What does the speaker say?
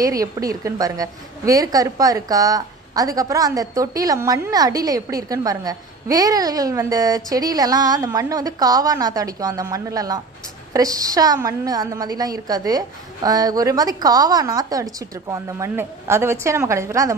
வேர் எப்படி இருக்குன்னு பாருங்கள். வேர் கருப்பாக இருக்கா? அதுக்கப்புறம் அந்த தொட்டியில் மண் அடியில் எப்படி இருக்குன்னு பாருங்கள். வேர்கள் அந்த செடியிலலாம் அந்த மண் வந்து காவா நாற்றம் அடிக்கும். அந்த மண்ணுலலாம் ஃப்ரெஷ்ஷாக மண் அந்த மாதிரிலாம் இருக்காது. ஒரு மாதிரி காவா நாற்றம் அடிச்சிட்ருக்கோம் அந்த மண். அதை வச்சே நம்ம கண்டுபிடிக்கலாம். அந்த.